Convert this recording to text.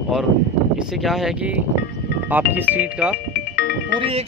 और इससे क्या है कि आपकी सीट का पूरी एक।